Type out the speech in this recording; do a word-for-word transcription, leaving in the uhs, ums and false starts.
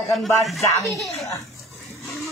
Kan bajang.